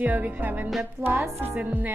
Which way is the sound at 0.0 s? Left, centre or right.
Right.